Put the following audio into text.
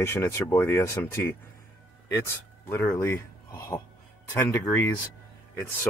It's your boy, the SMT. It's literally 10 degrees. It's so